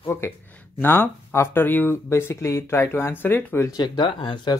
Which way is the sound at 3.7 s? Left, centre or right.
Left.